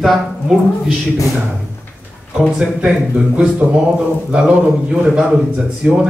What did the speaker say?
Multidisciplinari, consentendo in questo modo la loro migliore valorizzazione.